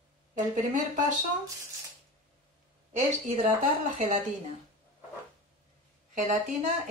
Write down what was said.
El primer paso es hidratar la gelatina. Gelatina.